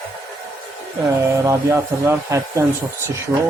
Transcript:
Radiatorlar həddən çox çirkli.